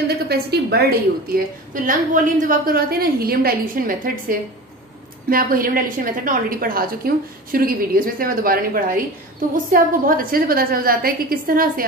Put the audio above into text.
अंदर कैपेसिटी बढ़ रही होती है। तो लंग वॉल्यूम जब आप करवाते हैं ना helium dilution method से, मैं आपको helium dilution method ना ऑलरेडी पढ़ा चुकी हूँ शुरू की वीडियोस में से, मैं दोबारा नहीं पढ़ा रही, तो उससे आपको बहुत अच्छे से पता चल जाता है कि किस तरह से।